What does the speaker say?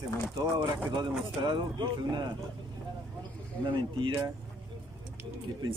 Se montó, ahora quedó demostrado que fue una mentira, que